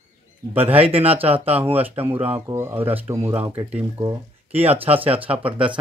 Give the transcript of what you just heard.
बधाई देना चाहता हूँ अष्टम उरांव को और अष्टम उरांव के टीम को कि अच्छा से अच्छा प्रदर्शन।